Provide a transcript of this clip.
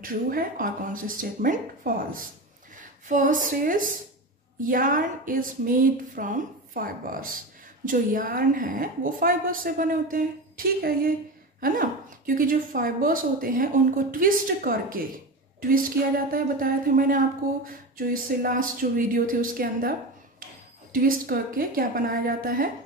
True है और कौन सी statement false. First is yarn is made from fibres. जो यार्न है वो फाइबर्स से बने होते हैं, ठीक है ये, है ना, क्योंकि जो फाइबर्स होते हैं उनको ट्विस्ट करके, ट्विस्ट किया जाता है, बताया था मैंने आपको जो इससे लास्ट जो वीडियो थी उसके अंदर, ट्विस्ट करके क्या बनाया जाता है?